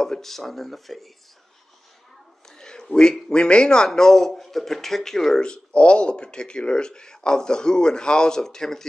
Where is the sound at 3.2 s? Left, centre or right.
Centre.